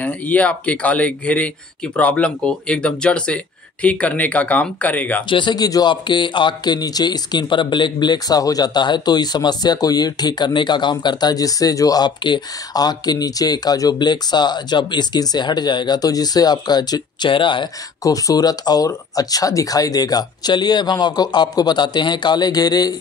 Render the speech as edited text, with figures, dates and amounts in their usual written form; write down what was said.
ये आपके काले घेरे की प्रॉब्लम को एकदम जड़ से ठीक करने का काम करेगा। जैसे कि जो आपके आँख के नीचे स्किन पर ब्लैक ब्लैक सा हो जाता है, तो इस समस्या को ये ठीक करने का काम करता है, जिससे जो आपके आँख के नीचे का जो ब्लैक सा जब स्किन से हट जाएगा तो जिससे आपका चेहरा है खूबसूरत और अच्छा दिखाई देगा। चलिए अब हम आपको बताते हैं काले घेरे।